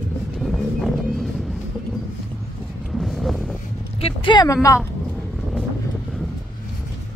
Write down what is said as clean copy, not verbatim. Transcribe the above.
किथे है मम्मा?